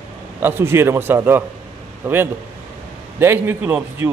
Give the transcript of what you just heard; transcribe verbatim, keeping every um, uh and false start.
A sujeira, moçada, ó. Tá vendo? dez mil quilômetros de uso.